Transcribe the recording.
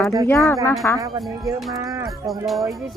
ดูยากนะคะ วันนี้เยอะมาก220